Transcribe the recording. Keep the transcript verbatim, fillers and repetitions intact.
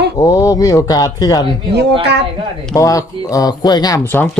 โอ้มีโอกาสที่กัน มีโอกาส เพราะว่าเอ่อกล้วยงามสอง